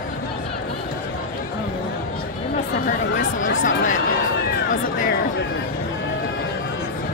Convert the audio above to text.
You must have heard a whistle or something that wasn't there.